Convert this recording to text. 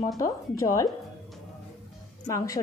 মতো জল। মাংস।